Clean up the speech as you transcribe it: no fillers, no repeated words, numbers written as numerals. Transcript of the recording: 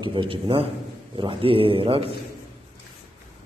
كيفاش جبناه، يروح direct.